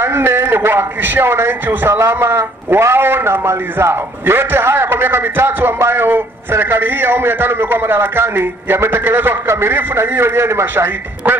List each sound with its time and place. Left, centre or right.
0.0 s a man's voice: right
1.9 s a man's voice: right
2.8 s a man's voice: right